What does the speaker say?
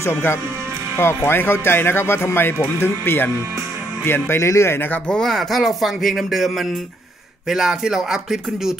ชมครับ ก็ขอให้เข้าใจนะครับว่าทำไมผมถึงเปลี่ยนไปเรื่อยๆนะครับ เพราะว่าถ้าเราฟังเพลงเดิมๆมัน เวลาที่เราอัพคลิปขึ้น